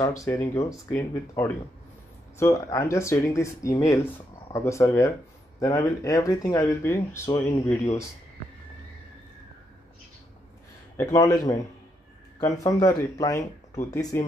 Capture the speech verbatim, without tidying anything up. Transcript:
Start sharing your screen with audio. So I'm just reading these emails of the surveyor, then I will everything I will be show in videos. Acknowledgement. Confirm the replying to this email.